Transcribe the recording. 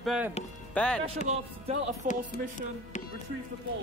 Ben. Ben. Special Ops Delta Force mission. Retrieve the ball.